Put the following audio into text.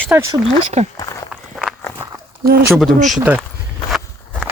Считать, що двушка. Зараз Що будемо акуратно. считати?